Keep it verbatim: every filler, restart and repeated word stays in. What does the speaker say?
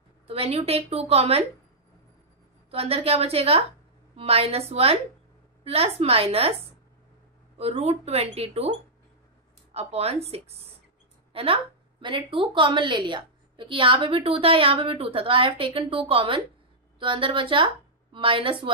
तो when you take two common तो अंदर क्या बचेगा minus one plus minus root twenty two upon six है ना मैंने टू कॉमन ले लिया क्योंकि यहाँ पे भी टू था यहाँ पे भी टू था तो I have taken two common तो अंदर बचा माइनस वन।